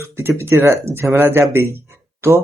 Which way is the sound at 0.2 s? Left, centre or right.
Right.